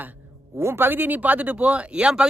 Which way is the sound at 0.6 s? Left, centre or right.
Right.